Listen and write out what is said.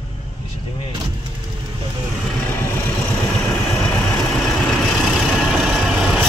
Di syuting nih.